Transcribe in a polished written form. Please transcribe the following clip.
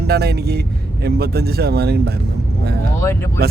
എനിക്ക് 85% ഉണ്ടായിരുന്നു. ഓ, എന്റെ.